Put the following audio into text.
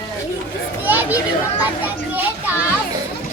This day we remember the great of.